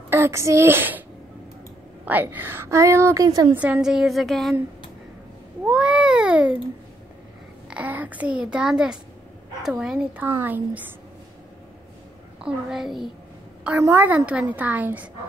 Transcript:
Exy. What? Are you looking some Sensies again? What? Exy, you done this 20 times already. Or more than 20 times.